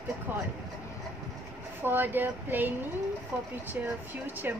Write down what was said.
The call. For the planning for future.